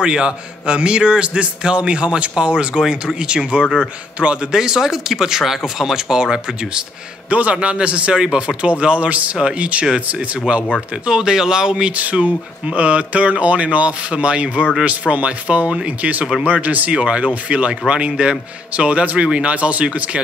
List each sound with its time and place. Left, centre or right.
0.0 s a man's voice: centre
7.2 s a man's voice: right
11.1 s speech: centre
11.9 s a man's voice: right